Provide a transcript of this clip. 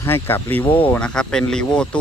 ให้กับรีโวนะครับ เป็นรีโวตู้